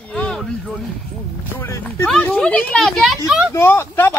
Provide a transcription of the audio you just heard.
Joli, joli. Joli. Ah, Joli k lage l, ah. Non, sa pa.